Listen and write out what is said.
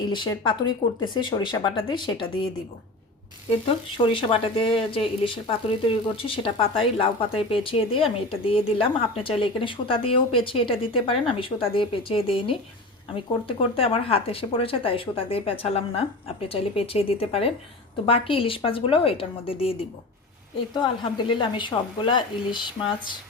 ইলিশের পাতুরি করতেছি সরিষা বাটা দিয়ে, সেটা দিয়ে দিব। এই তো সরিষা বাটা দিয়ে যে ইলিশের পাতুরি তৈরি করছি সেটা পাতায়, লাউ পাতায় পেঁচিয়ে দিয়ে আমি এটা দিয়ে দিলাম। আপনি চাইলে এখানে সুতা দিয়েও পেঁচিয়ে এটা দিতে পারেন। আমি সুতা দিয়ে পেঁচিয়ে দিইনি, আমি করতে করতে আমার হাত এসে পড়েছে তাই সুতা দিয়ে পেঁচালাম না। আপনি চাইলে পেঁচিয়ে দিতে পারেন। তো বাকি ইলিশ মাছগুলোও এটার মধ্যে দিয়ে দিব। এই তো আলহামদুলিল্লাহ আমি সবগুলা ইলিশ মাছ